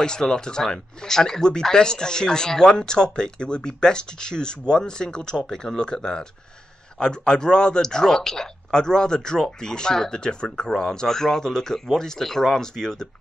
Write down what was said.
Waste a lot of time. And it would be best to choose one topic. It would be best to choose one single topic and look at that. I'd rather drop the issue of the different Qurans. I'd rather look at what is the Quran's view of the